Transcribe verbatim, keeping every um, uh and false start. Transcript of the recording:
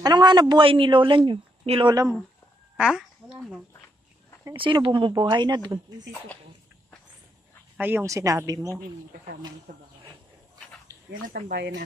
Anong hanap buhay ni Lola nyo? Ni Lola mo? Ha? Wala na. Sino bumubuhay na dun? Yung tito ko. Ay, yung sinabi mo. Yung kasama ko sa bahay. Yan ang tambayan.